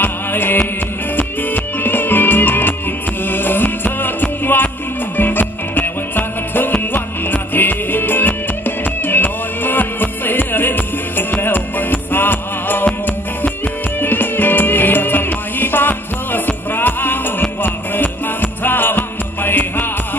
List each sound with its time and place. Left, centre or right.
0.0 s music: left
14.0 s music: left